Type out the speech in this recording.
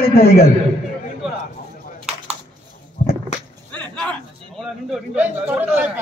அணிகள்.